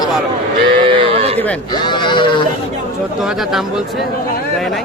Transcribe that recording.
হলে দিবেন। 14,000 দাম বলছে, দেয় নাই।